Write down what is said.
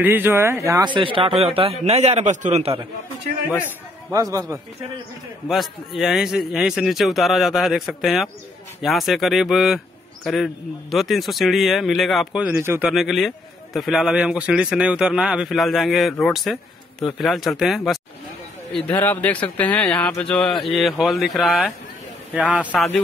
सीढ़ी जो है यहाँ से स्टार्ट हो जाता है। नहीं जा रहे, बस तुरंत आ रहे, बस बस बस बस बस यहीं से नीचे उतारा जाता है। देख सकते हैं आप, यहाँ से करीब करीब 200-300 सीढ़ी है, मिलेगा आपको नीचे उतरने के लिए। तो फिलहाल अभी हमको सीढ़ी से नहीं उतरना है, अभी फिलहाल जाएंगे रोड से। तो फिलहाल चलते हैं बस। इधर आप देख सकते हैं यहाँ पे जो ये हॉल दिख रहा है, यहाँ शादी।